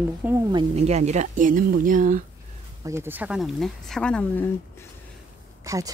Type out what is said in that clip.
뭐 홍옥만 있는 게 아니라 얘는 뭐냐? 얘도 사과나무네. 사과나무는 다.